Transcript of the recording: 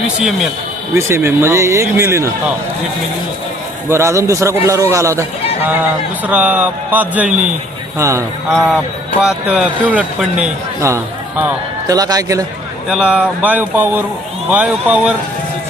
20 ml. 20 mm म्हणजे 1 milli ना? हो, 1 मिली. बरं, अजून दुसरा कुठला रोग आला होता? दुसरा पात जळणी. पात पिवळट पडणे. हा. त्याला काय केलं? त्याला बायोपावर.